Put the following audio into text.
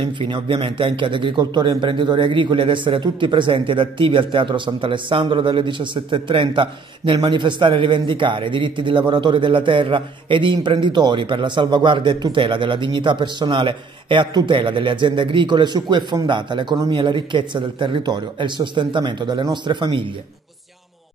Infine ovviamente anche ad agricoltori e imprenditori agricoli ad essere tutti presenti ed attivi al Teatro Sant'Alessandro dalle 17:30 nel manifestare e rivendicare i diritti dei lavoratori della terra e di imprenditori per la salvaguardia e tutela della dignità personale e a tutela delle aziende agricole su cui è fondata l'economia e la ricchezza del territorio e il sostentamento delle nostre famiglie.